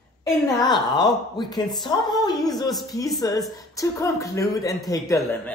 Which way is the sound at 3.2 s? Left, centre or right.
Centre.